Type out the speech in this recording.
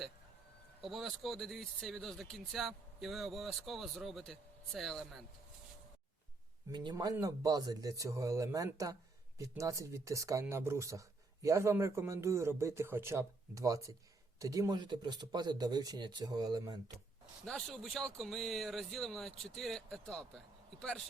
Обов'язково додивіться цей відео до кінця, і ви обов'язково зробите цей елемент. Мінімальна база для цього елемента 15 відтискань на брусах. Я ж вам рекомендую робити хоча б 20. Тоді можете приступати до вивчення цього елементу. Нашу обучалку ми розділимо на 4 етапи. І перший